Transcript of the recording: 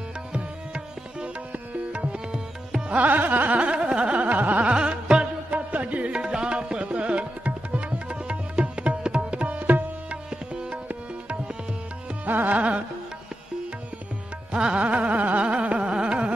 Pashupata Girijapata.